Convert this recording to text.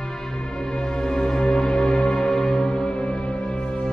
(no speech)